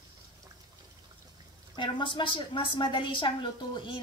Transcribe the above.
Pero mas madali siyang lutuin.